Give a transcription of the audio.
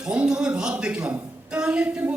থমথমে ভাব দেখলাম। কাল একটা।